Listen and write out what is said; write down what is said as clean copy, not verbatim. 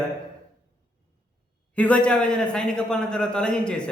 Hugo Chavez అనే సైనిక పాలన ద్వారా తొలగించేశారు.